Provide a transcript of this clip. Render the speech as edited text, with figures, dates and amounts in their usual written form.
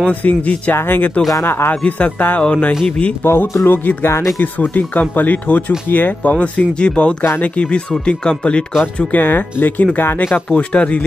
पवन सिंह जी चाहेंगे तो गाना आ भी सकता है और नहीं भी। बहुत लोकगीत गाने की शूटिंग कंप्लीट हो चुकी है। पवन सिंह जी बहुत गाने की भी शूटिंग कंप्लीट कर चुके हैं, लेकिन गाने का पोस्टर।